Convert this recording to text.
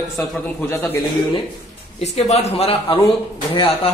सर्वप्रथम खोजा था गैलीलियो ने। इसके बाद हमारा अरुण ग्रह आता।